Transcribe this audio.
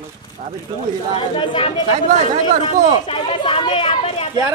अबे तू हिला रहा है। साइड बाय रुको। सामने यहाँ पर।